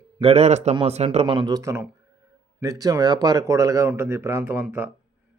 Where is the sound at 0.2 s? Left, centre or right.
Right.